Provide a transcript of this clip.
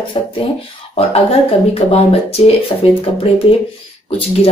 रख सकते हैं। और अगर कभी कभार बच्चे सफेद कपड़े पे कुछ गिरा